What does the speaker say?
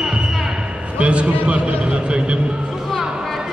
5 секунд в партере без оценки.